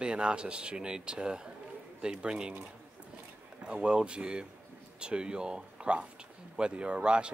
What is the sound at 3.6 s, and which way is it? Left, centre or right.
Speech, right.